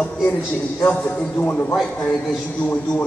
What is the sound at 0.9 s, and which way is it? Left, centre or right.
Speech, centre.